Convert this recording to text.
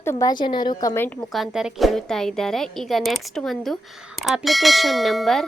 ತುಂಬ ಜನರು ಕಮೆಂಟ್ ಮುಖಾಂತರ ಕೇಳುತ್ತಾ ಇದ್ದಾರೆ. ಈಗ ನೆಕ್ಸ್ಟ್ ಒಂದು ಅಪ್ಲಿಕೇಶನ್ ನಂಬರ್.